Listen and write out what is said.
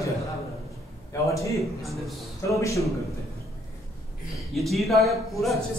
क्या हुआ ठीक? चलो अभी शुरू करते हैं। ये ठीक आ गया पूरा अच्छे।